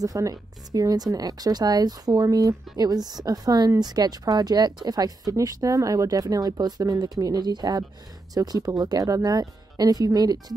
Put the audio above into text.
A fun experience and exercise for me. It was a fun sketch project. If I finish them, I will definitely post them in the community tab, so keep a lookout on that. And if you've made it to